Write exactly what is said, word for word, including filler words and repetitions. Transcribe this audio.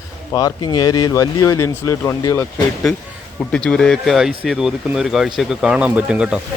Parking ഏരിയയിൽ വലിയ വലിയ ഇൻസുലേറ്റർ വണ്ടികളൊക്കെ ഇട്ട് കുട്ടിച്ചൂരയൊക്കെ ഐസ് ചെയ്ത് ഒതുക്കുന്ന ഒരു കാഴ്ചയൊക്കെ കാണാൻ പറ്റും കേട്ടോ.